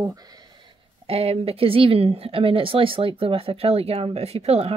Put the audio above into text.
Because even, I mean, it's less likely with acrylic yarn, but if you pull it hard